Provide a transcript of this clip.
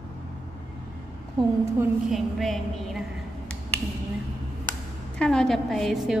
คงทนแข็งแรงดีนะคะ อย่างนี้นะ ถ้าเราจะไปเซล